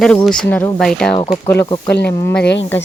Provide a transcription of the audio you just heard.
అందరు కూర్చున్నారు బయట, ఒక్కొక్కరు ఒక్కొక్కరు నెమ్మదిగా. ఇంకా.